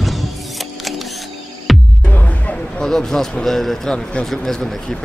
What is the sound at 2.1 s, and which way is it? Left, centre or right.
Music, left.